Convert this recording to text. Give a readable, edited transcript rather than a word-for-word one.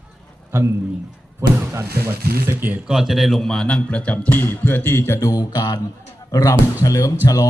ท่านผู้ราชการจังหวัดศรีสะเกษก็จะได้ลงมานั่งประจำที่เพื่อที่จะดูการรำเฉลิมฉลอง